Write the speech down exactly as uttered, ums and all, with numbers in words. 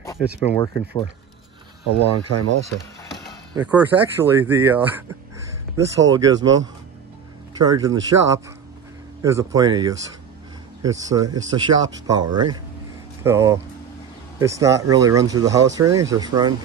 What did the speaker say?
It's been working for a long time also. And of course, actually, the uh, this whole gizmo charging the shop is a point of use. It's, uh, it's the shop's power, right? So it's not really run through the house or anything. It's just run.